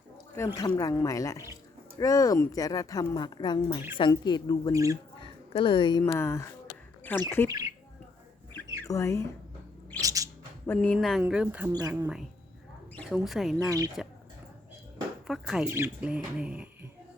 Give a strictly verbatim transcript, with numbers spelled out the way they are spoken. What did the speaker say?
เริ่มทำรังใหม่ละ เริ่มจะระทำรังใหม่ สังเกตดูวันนี้ ก็เลยมาทำคลิปไว้ วันนี้นางเริ่มทำรังใหม่ สงสัยนางจะฟักไข่อีกแน่ๆ